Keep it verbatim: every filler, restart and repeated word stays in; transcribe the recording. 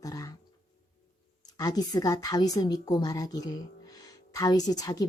아기스가 다윗을 믿고 말하기를 다윗이 자기.